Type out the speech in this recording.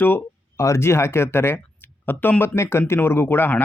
ಅರ್ಜಿ ಹಾಕಿರ್ತಾರೆ, 19ನೇ ಕಂತಿನವರೆಗೂ ಕೂಡ ಹಣ.